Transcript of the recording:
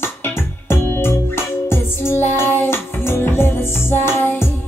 This life you live aside.